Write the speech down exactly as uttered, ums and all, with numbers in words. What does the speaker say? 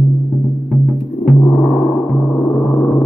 (no speech)